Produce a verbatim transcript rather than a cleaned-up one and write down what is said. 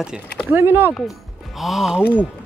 Ti je? Gle mi nogu. A, u.